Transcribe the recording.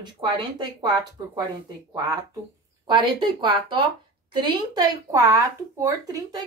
De 44 por 44, 44, ó, 34 por 34.